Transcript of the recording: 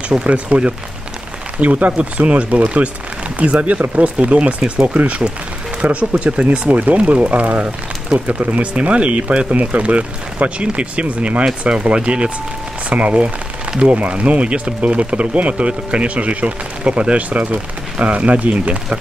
Чего происходит. И вот так вот всю ночь было. То есть из-за ветра просто у дома снесло крышу. Хорошо, хоть это не свой дом был, а тот, который мы снимали, и поэтому как бы починкой всем занимается владелец самого дома. Но если бы было бы по-другому, то это, конечно же, еще попадаешь сразу на деньги.